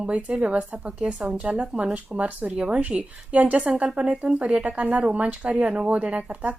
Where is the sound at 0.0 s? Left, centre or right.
Right.